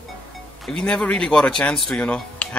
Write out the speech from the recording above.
We never really got a chance to, you know,